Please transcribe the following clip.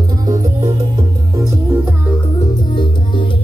Cintaku.